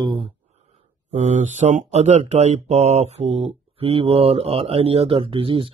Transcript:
some other type of fever or any other disease.